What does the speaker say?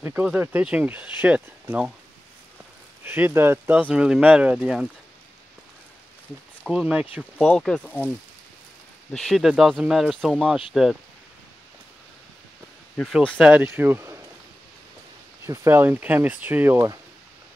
Because they're teaching shit, you know? Shit that doesn't really matter at the end. School makes you focus on the shit that doesn't matter so much that you feel sad if you fail in chemistry or